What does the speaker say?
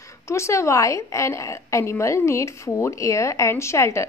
To survive, an animal need food, air and shelter.